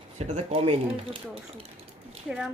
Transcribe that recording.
সেটাতে কমেনি। এই দুটো ওষুধ খেলাম।